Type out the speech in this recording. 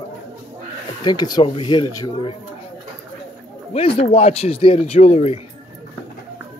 I think it's over here, the jewelry. Where's the watches there, the jewelry?